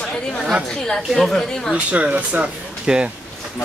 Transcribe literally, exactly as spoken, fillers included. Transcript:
קדימה, להתחיל, להתחיל, קדימה. מי שואל? אסף. כן.